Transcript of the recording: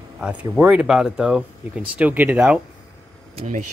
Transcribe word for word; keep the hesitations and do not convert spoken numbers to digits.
Uh, if you're worried about it though, you can still get it out. Let me